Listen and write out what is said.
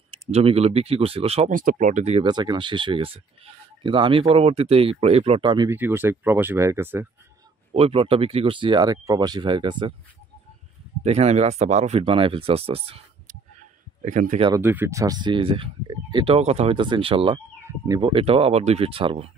জমিগুলো বিক্রি করছিল, সমস্ত প্লটের দিকে বেচা কেনা শেষ হয়ে গেছে। কিন্তু আমি পরবর্তীতে এই প্লটটা আমি বিক্রি করছি এক প্রবাসী ভাইয়ের কাছে, ওই প্লটটা বিক্রি করছি আরেক প্রবাসী ভাইয়ের কাছে। এখানে আমি রাস্তা 12 ফিট বানায় ফেলছি আস্তে আস্তে। এখান থেকে আরও 2 ফিট ছাড়ছি, এই যে এটাও কথা হইতেছে ইনশাল্লাহ নিব, এটাও আবার 2 ফিট ছাড়বো।